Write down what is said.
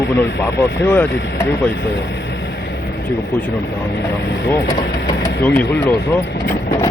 부분을 막아 세워야지 필요가 있어요. 지금 보시는 방향으로 용이 흘러서.